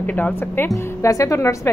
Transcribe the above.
के डाल सकते हैं। वैसे तो नट्स।